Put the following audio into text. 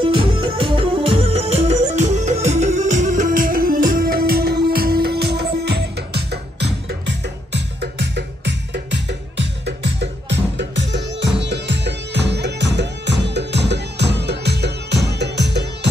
(no speech)